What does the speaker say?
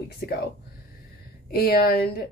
Weeks ago. And